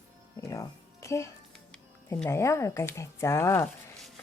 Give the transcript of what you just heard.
이렇게 됐나요? 여기까지 됐죠?